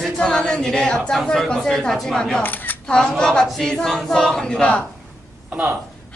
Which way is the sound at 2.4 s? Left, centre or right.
Left.